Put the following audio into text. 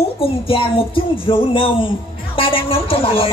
Uống cùng chàng một chung rượu nồng, ta đang nóng trong người.